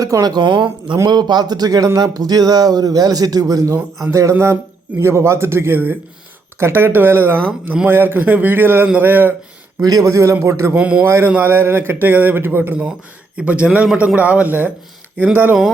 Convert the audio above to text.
வணக்கம். நம்ம பார்த்துட்டு இருக்க இடம் தான் புதியதாக ஒரு வேலை சீட்டுக்கு போயிருந்தோம். அந்த இடம் தான் நீங்கள் இப்போ பார்த்துட்டு இருக்கிறது. கட்டக்கட்டு வேலை தான். நம்ம ஏற்கனவே வீடியோவில் நிறைய வீடியோ பதிவெல்லாம் போட்டிருப்போம். 3000 4000 கெட்ட கதையை பற்றி போட்டிருந்தோம். இப்போ ஜன்னல் மட்டும் கூட ஆகலை. இருந்தாலும்.